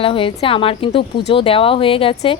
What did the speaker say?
হয়েছে। আমার কিন্তু পুজো দেওয়া হয়ে গেছে।